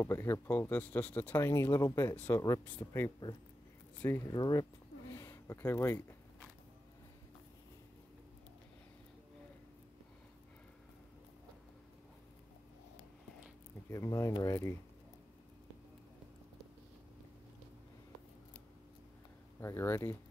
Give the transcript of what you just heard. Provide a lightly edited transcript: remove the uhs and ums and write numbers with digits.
But here, pull this just a tiny little bit so it rips the paper. See, it'll rip. Okay, wait. Let me get mine ready. All right, you ready?